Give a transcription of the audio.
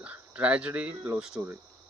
Tragedy love story.